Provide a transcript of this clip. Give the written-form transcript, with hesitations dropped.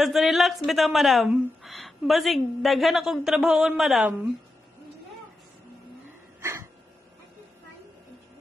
Just relax bitaw, madam. Basig daghan akong trabahoon, madam. Relax, man. I can find a